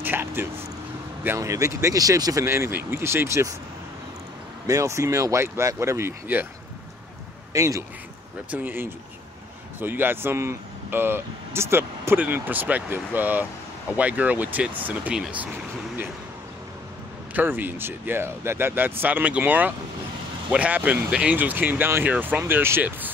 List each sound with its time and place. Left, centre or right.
0.0 s speech: right
2.4 s speech: right
4.6 s speech: right
7.5 s a man's voice: right
8.5 s speech: right
15.1 s speech: centre
17.3 s speech: right